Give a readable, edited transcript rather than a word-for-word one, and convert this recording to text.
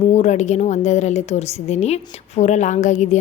ಮೂರು ಅಡುಗೆನೂ ಒಂದೇದರಲ್ಲಿ ತೋರಿಸಿದ್ದೀನಿ. ಪೂರ ಲಾಂಗ್ ಆಗಿದೆ.